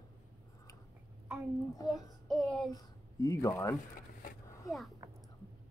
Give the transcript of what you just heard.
And this is Egon. Yeah.